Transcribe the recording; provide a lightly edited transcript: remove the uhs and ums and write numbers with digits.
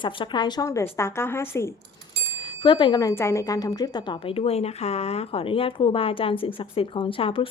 Subscribe ช่อง The Star 954 เพื่อเป็นกำลังใจในการทำคลิปต่อๆไปด้วยนะคะ ขออนุญาตครูบาอาจารย์สิ่งศักดิ์สิทธิ์ของชาวพฤษ